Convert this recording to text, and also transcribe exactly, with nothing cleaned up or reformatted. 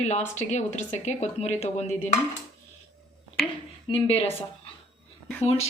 ಲಾಸ್ಟಿಗೆ ಉತ್ತರಿಸೋಕ್ಕೆ ಕೊತ್ತಂಬರಿ ತೊಗೊಂಡಿದ್ದೀನಿ, ನಿಂಬೆ ರಸ, ಹುಣಸೆ.